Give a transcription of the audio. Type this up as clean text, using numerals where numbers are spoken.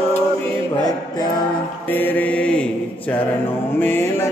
भक्त्या तेरे चरणों में।